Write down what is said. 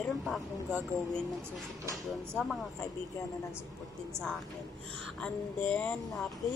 Meron pa akong gagawin, nagsusupport doon sa mga kaibigan na nagsupport din sa akin. And then, please.